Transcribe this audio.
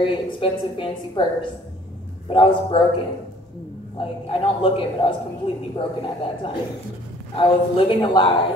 Expensive fancy purse, but I was broken. Like, I don't look it, but I was completely broken at that time. I was living a lie.